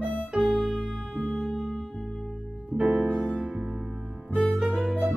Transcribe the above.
(no speech)